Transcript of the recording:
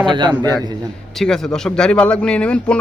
আমার টানবে আগে। ঠিক আছে দর্শক, যারই ভালো লাগবে নিয়ে নেবেন।